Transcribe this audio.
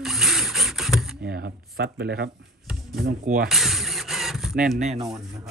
เนี่ยครับซัดไปเลยครับ ไม่ต้องกลัว แน่นแน่นอนนะครับ